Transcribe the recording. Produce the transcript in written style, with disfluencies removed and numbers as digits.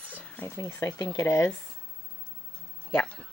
At least I think it is. Yeah.